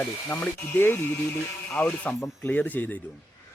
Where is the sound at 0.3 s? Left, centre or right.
Left.